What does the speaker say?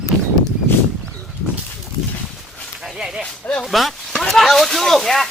રે, રે. બસ. અરે, હું થયું?